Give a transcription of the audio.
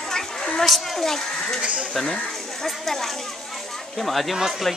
મસ્ત લાગે. તને? મસ્ત લાગે. કેમ આજે મસ્ત લાગી?